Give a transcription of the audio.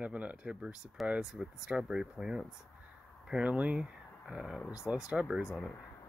Have an October surprise with the strawberry plants. Apparently, there's a lot of strawberries on it.